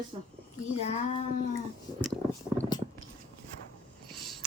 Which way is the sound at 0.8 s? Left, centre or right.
Centre.